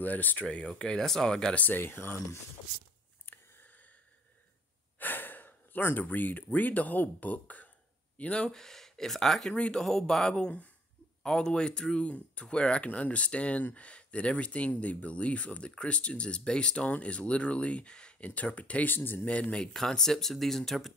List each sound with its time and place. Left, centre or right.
0.0 s speech: left
0.7 s speech: centre
1.5 s speech: left
1.8 s speech: left
3.3 s a sound: left
4.9 s snort: left
5.9 s speech: left
8.5 s speech: centre; by 19.2 s left
19.2 s speech: left
19.7 s speech: centre